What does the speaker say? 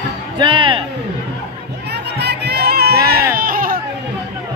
जय जय।